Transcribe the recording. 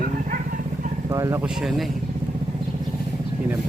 Kala ko siya na eh.